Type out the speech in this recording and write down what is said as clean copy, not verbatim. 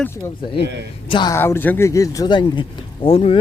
수가 없어요. 네. 자, 우리 정규 기술 조장님 오늘.